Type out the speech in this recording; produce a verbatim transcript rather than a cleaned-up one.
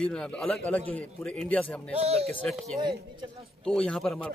अलग अलग जो है पूरे इंडिया से हमने लड़के सेलेक्ट किए हैं। तो यहाँ पर हमारा।